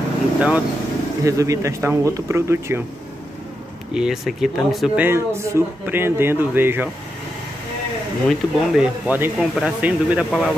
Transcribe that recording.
Então eu resolvi testar um outro produtinho. E esse aqui tá me super surpreendendo, veja, ó. Muito bom mesmo. Podem comprar sem dúvida para lavar.